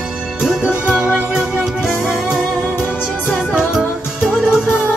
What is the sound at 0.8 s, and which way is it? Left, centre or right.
Music, centre.